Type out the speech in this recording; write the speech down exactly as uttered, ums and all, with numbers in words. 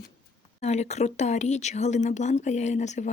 Далі крута річ, Галина Бланка, я її називаю.